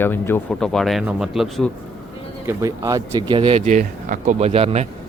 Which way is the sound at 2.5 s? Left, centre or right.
Centre.